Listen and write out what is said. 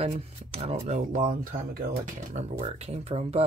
I don't know, long time ago. I can't remember where it came from, but